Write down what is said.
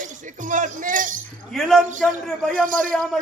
சிக்க மாட்டேனே. இளம் கன்று பயம் அறியாமல்.